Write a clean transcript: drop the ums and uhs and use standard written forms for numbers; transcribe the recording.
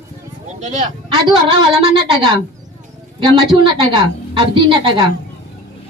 Aduu har'aa waa lama na dhaga'ama. Gammachuun na dhaga'ama. Abdiin na dhaga'ama.